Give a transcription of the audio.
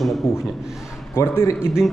Кухня. Квартира.